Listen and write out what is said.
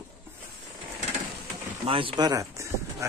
Mais barata.